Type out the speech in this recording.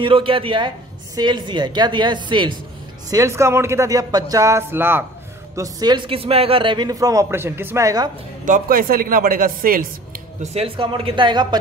Hero क्या दिया है? सेल्स दिया है। क्या दिया है? सेल्स। सेल्स का अमाउंट कितना दिया? 50 लाख। तो सेल्स किस में आएगा? Revenue from operation. किस में आएगा? तो आपको ऐसा लिखना पड़ेगा सेल्स। तो सेल्स का अमाउंट कितना आएगा?